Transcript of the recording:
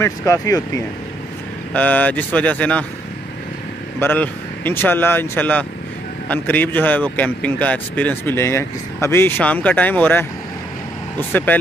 काफ़ी होती हैं, जिस वजह से ना बहरहाल इंशाल्लाह अनकरीब जो है वो कैंपिंग का एक्सपीरियंस भी लेंगे। अभी शाम का टाइम हो रहा है, उससे पहले।